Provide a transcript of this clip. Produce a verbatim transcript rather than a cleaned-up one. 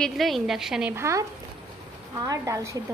দিল ইন্ডাকশানে ভাত আর ডাল সেদ্ধ।